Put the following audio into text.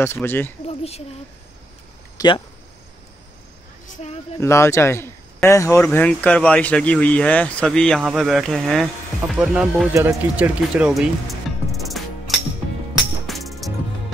10 बजे। क्या लाल चाय है और भयंकर बारिश लगी हुई है। सभी यहाँ पर बैठे हैं। अब पर ना बहुत ज़्यादा कीचड़ कीचड़ हो गई।